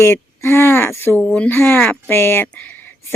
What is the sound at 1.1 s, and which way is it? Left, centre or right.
Speech, left.